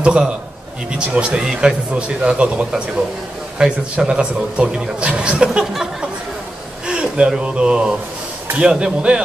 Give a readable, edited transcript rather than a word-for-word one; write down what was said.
とかいいピッチングをしていい解説をしていただこうと思ったんですけど、解説者泣かせの投球になってしまいました。なるほど。いやでもね、